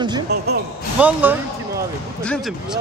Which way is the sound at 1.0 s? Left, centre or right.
Centre.